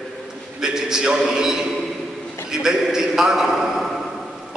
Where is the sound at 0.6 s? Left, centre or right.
Centre.